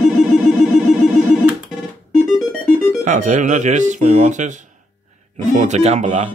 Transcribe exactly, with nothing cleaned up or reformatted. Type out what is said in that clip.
That'll do, nudges, that's what we wanted. Can afford to gamble that.